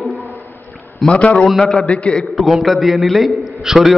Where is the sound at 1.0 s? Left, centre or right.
Left.